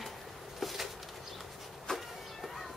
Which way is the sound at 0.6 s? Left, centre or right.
Centre.